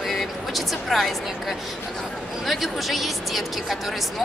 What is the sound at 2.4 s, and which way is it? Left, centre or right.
A woman's voice, centre.